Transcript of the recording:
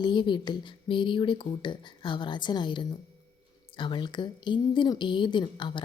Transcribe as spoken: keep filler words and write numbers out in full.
വലിയ വീട്ടിൽ മേരിയുടെ കൂട്ട് അവറാച്ചനായിരുന്നു. അവൾക്ക് എന്തിനും ഏതിനും.